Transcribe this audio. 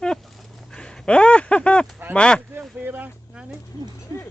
มา เครื่องฟรีไปงานนี้